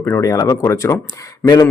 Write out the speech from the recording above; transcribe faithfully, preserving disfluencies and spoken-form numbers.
அளவை குறைச்சிரும். மேலும்.